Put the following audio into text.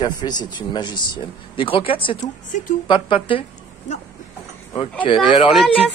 Café, c'est une magicienne. Des croquettes, c'est tout? C'est tout. Pas de pâté? Non. Ok. Et alors les petites